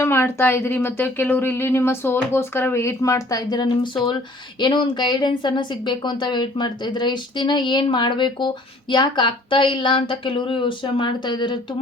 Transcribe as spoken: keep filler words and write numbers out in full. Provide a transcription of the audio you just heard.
ಮಾಡ್ತಾ ಇದ್ರಿ. ಮತ್ತು ಕೆಲವರು ಇಲ್ಲಿ ನಿಮ್ಮ ಸೋಲ್ಗೋಸ್ಕರ ವೆಯ್ಟ್ ಮಾಡ್ತಾ ಇದ್ದೀರಾ. ನಿಮ್ಮ ಸೋಲ್ ಏನೋ ಒಂದು ಗೈಡೆನ್ಸನ್ನು ಸಿಗಬೇಕು ಅಂತ ವೆಯ್ಟ್ ಮಾಡ್ತಾ ಇದ್ದೀರಾ. ಇಷ್ಟು ದಿನ ಏನು ಮಾಡಬೇಕು, ಯಾಕೆ ಆಗ್ತಾ ಇಲ್ಲ ಅಂತ ಕೆಲವರು ಯೋಚನೆ ಮಾಡ್ತಾ ಇದ್ದಾರೆ. ತುಂಬ.